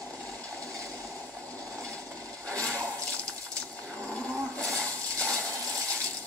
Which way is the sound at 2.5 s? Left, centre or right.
Centre.